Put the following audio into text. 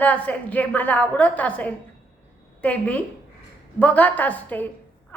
असेल, जे मला आवडत असेल ते मी बघत असते.